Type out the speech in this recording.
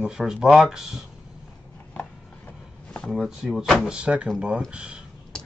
The first box. And let's see what's in the second box.